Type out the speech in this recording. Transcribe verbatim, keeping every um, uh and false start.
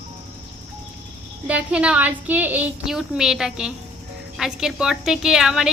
দেখে নাও আজকে এই কিউট মেয়েটাকে। আজকের পর থেকে আমার।